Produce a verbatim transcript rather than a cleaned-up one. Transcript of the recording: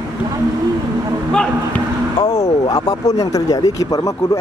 Oh, apapun yang terjadi kiper mah kudu.